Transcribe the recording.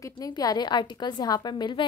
कितने प्यारे आर्टिकल्स यहाँ पर मिल रहे।